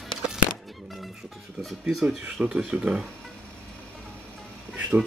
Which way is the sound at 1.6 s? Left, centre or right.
Centre.